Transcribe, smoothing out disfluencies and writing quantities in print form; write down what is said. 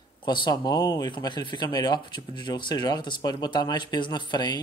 com a sua mão e como é que ele fica melhor pro tipo de jogo que você joga. Então você pode botar mais peso na frente.